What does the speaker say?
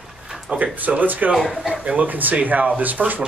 Okay, so let's go and look and see how this first one.